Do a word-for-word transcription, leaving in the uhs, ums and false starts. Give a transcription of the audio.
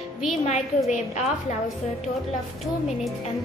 We microwaved our flour for a total of two minutes and